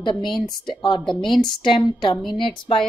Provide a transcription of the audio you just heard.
The main stem terminates by